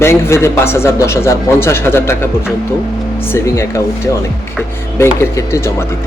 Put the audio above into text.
Bank ভেদে 5,000, 10,000, 50,000 টাকা পর্যন্ত সেভিং অ্যাকাউন্টে অনেক ব্যাংকের ক্ষেত্রে জমা দিতে।